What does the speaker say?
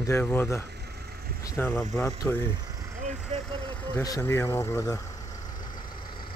Gde je voda snela blato i gde se nije moglo da.